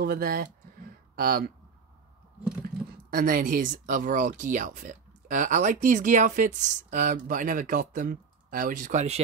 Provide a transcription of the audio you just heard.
Over there. And then his overall gi outfit. I like these gi outfits, but I never got them, which is quite a shame.